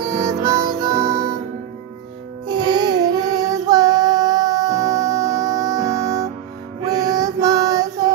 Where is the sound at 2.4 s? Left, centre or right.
Centre.